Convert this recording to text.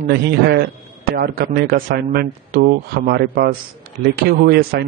नहीं है तैयार करने का असाइनमेंट, तो हमारे पास लिखे हुए असाइनमेंट।